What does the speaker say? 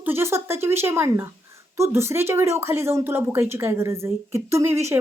तुझे स्वतःचे विषय मांड ना. तू दुसऱ्याच्या व्हिडिओ खाली जाऊन तुला भुकायची काय गरज आहे की तुम्ही विषय?